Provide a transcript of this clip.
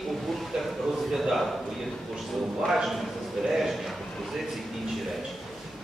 По пунктах розглядати, бо є також зауваження, застереження, пропозиції, інші речі.